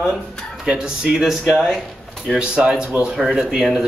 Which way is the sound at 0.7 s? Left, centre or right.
Centre.